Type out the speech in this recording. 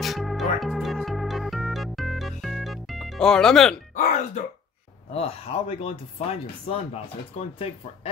All right, let's do this. All right, I'm in. All right, let's do it. How are we going to find your son, Bowser? It's going to take forever.